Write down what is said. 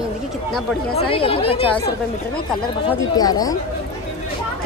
देखिए कितना बढ़िया सा है, ये भी 50 रुपये मीटर में, कलर बहुत ही प्यारा है।